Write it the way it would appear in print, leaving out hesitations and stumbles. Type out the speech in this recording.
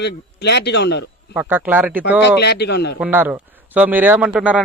క్లారిటీగా ఉన్నారు. పక్కా క్లారిటీతో క్లారిటీగా ఉన్నారు. సో మీరు ఏమంటున్నారు?